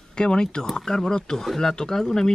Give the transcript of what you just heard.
Qué bonito, carboroto, la ha tocado una.